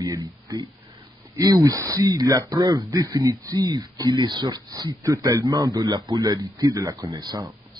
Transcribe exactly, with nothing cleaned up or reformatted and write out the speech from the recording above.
Réalité, et aussi la preuve définitive qu'il est sorti totalement de la polarité de la connaissance.